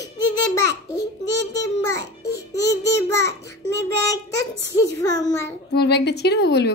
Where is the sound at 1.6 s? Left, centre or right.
Centre.